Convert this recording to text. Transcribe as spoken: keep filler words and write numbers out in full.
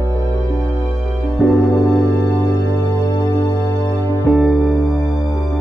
(no speech)